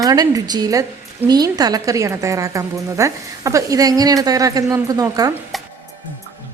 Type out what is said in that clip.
നാടൻ രുചിയിൽ മീൻ തലക്കറിയാണ് തയ്യാറാക്കാൻ പോകുന്നത്. അപ്പോൾ ഇതെങ്ങനെയാണ് തയ്യാറാക്കുന്നത് നമുക്ക് നോക്കാം.